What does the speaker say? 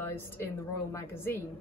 In the Royal Magazine.